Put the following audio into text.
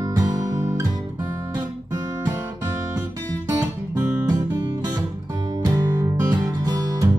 (no speech)